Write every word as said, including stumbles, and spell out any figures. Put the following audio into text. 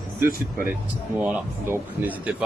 Dessus de palette. Voilà. Donc n'hésitez pas.